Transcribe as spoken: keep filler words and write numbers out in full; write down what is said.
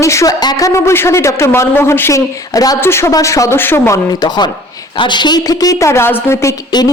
উনিশশো একানব্বই সালে ডক্টর মনমোহন সিং রাজ্যসভার সদস্য মনোনীত হন, আর সেই থেকেই তার রাজনৈতিক।